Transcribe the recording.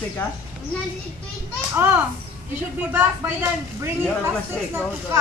120? Oh, you should be back by then. Bringing plastics na to.